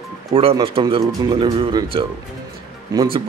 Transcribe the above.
కూడా నష్టం జరుగుతుందని వివరించారు. మున్సిపల్.